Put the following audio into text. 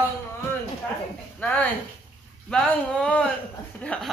Bangun. Nay. Bangun.